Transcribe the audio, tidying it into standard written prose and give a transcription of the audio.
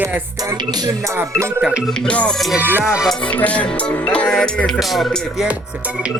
Jestem i na bitach, robię dla was te numery, zrobię więcej.